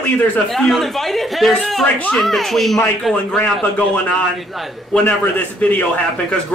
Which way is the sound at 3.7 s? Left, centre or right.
Left.